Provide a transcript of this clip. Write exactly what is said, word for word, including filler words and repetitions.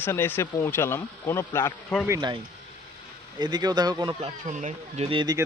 এসে পৌঁছালাম, কোনো প্ল্যাটফর্মই নাই। এদিকেও দেখো কোনো প্ল্যাটফর্ম নাই। যদি এদিকে।